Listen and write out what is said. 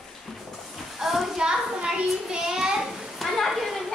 Oh, Jocelyn, are you mad? I'm not giving.